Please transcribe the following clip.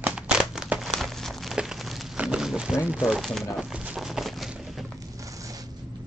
And the frame card coming out.